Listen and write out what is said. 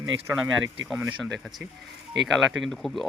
Next one আমি আরেকটি combination দেখাচ্ছি। এই কালারটা কিন্তু খুবই